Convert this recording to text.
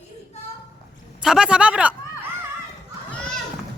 잡아, 잡아, 불어.